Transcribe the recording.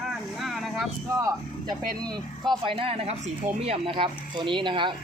ด้านหน้านะครับก็จะเป็นข้อไฟหน้านะครับ สีโครเมียมนะครับ ตัวนี้นะครับ